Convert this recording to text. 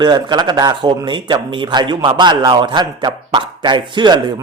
ดือนกรกฎาคมนี้จะมีพายุมาบ้านเราท่านจะปักใจเชื่อหรือ